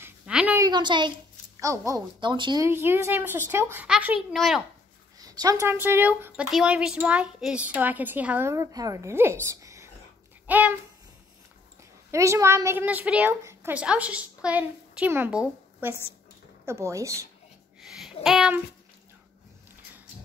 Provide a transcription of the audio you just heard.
And I know you're going to say, oh, whoa, don't you use aim assist too? Actually, no, I don't. Sometimes I do, but the only reason why is so I can see how overpowered it is. And the reason why I'm making this video, because I was just playing Team Rumble with the boys, and